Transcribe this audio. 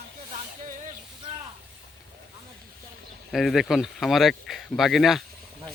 এই যে দেখুন আমার এক বাগিনা।